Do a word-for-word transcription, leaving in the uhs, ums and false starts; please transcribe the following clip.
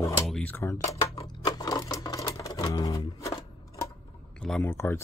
All these cards. Um, a lot more cards.